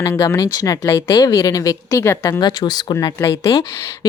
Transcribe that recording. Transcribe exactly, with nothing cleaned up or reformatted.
మనం గమనించినట్లయితే వీరిని వ్యక్తిగతంగా చూసుకున్నట్లయితే.